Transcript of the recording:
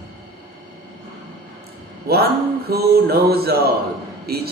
One who knows all.